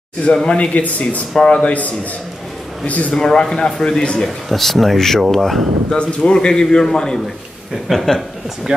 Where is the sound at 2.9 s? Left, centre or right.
Left.